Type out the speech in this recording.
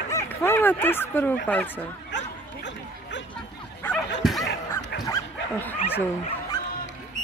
Kva ima to s prvo palca? Oh, zelo.